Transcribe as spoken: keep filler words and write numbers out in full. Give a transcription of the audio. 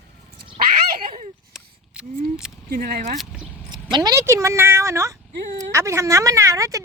อืมกินอะไรวะ มันไม่ได้กินมะนาวอะเนาะ เอาไปทำน้ำมะนาวถ้าจะ